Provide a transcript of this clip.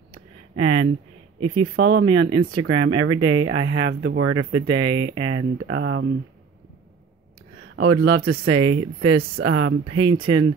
And if you follow me on Instagram, every day I have the word of the day. And I would love to say this painting.